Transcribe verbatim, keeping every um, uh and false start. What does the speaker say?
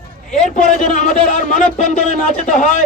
এরপরে যেন আমাদের আর মানববন্ধনে না যেতে হয়।